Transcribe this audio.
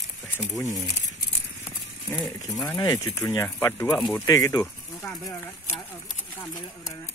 Sembunyi. Ini gimana ya judulnya? Part 2 mbote gitu. Kambel.